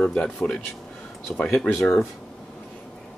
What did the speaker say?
That footage. So if I hit reserve,